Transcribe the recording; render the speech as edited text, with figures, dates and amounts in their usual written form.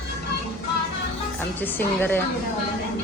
आमचे सिंगर आहे.